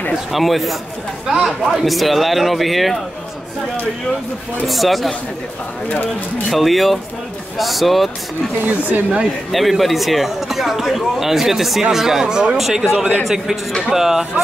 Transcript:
I'm with Mr. Aladdin over here. With Suck, Khalil, Sot. Everybody's here. And it's good to see these guys. Sheikh is over there taking pictures with